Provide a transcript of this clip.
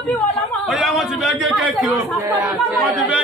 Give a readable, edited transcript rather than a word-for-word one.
Ọ̀yá, wọ́n ti fẹ́ gé cake o. Wọ́n ti fẹ́.